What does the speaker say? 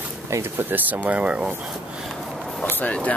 I need to put this somewhere where it won't. I'll set it down.